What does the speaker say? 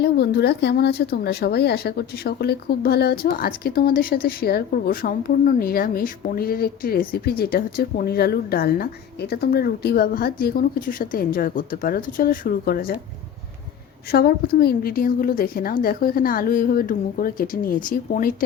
Hello বন্ধুরা, কেমন আছো তোমরা সবাই? আশা করছি সকলে খুব ভালো আছো। আজকে তোমাদের সাথে শেয়ার করব সম্পূর্ণ নিরামিষ পনিরের একটি রেসিপি, যেটা হচ্ছে পনির আলুর ডালনা। এটা তোমরা রুটি বা ভাত যে কোনো কিছুর সাথে এনজয় করতে পারো। তো চলো শুরু করা যাক। সবার প্রথমে ইনগ্রিডিয়েন্টসগুলো দেখে নাও। দেখো, এখানে আলু এইভাবে ডুমু করে কেটে নিয়েছি। পনিরটা